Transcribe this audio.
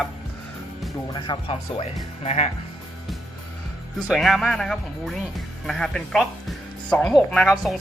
ดูนะครับความสวยนะฮะ คือสวยงามมากนะครับของบูนี่นะฮะเป็น Glock 26 นะครับทรง